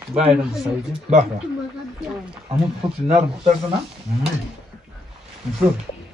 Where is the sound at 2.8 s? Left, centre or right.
Right.